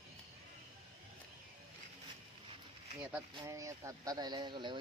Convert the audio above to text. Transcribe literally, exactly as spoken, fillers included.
เนี่ยตัดเนี่ยตัดตัดได้เลยก็เลย